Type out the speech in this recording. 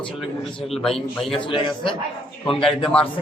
Motorcycle ভেঙে চলে গেছে, কোন গাড়িতে মারছে।